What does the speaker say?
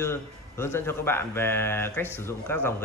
Hướng dẫn cho các bạn về cách sử dụng các dòng.